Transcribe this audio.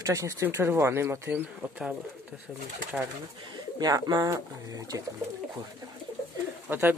Wcześniej z tym czerwonym, o tym, o ta, to są czarne. Ma, gdzie to mam? Kurde. O tego.